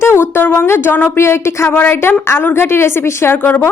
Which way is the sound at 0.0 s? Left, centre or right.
Left.